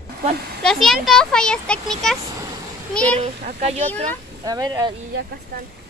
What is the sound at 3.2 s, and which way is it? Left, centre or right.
A child's voice, right.